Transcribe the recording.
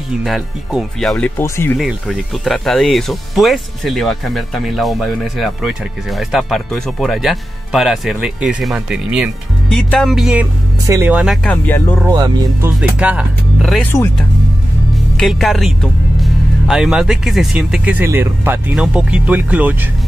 Original y confiable posible, el proyecto trata de eso, pues se le va a cambiar también la bomba de una vez, se va a aprovechar que se va a destapar todo eso por allá para hacerle ese mantenimiento. Y también se le van a cambiar los rodamientos de caja. Resulta que el carrito, además de que se siente que se le patina un poquito el clutch,